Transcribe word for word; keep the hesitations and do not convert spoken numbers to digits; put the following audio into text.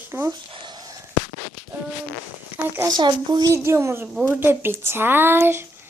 Ee, Arkadaşlar bu videomuz burada biter.